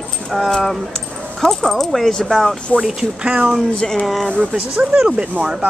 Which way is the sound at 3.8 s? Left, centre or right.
Centre.